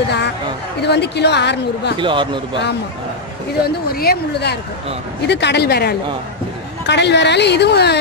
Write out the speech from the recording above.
தான். இது வந்து கிலோ 600 ரூபாய். கிலோ 600 ரூபாய். ஆமா. இது வந்து ஒரே முள்ளு தான் இருக்கும். இது கடல் விரால். கடல் விரால் இதுவும்.